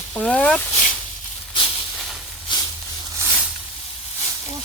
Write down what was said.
เปิด